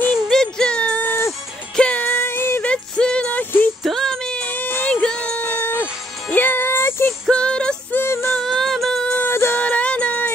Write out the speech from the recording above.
でじゃ怪物の瞳が焼き殺すも戻らない。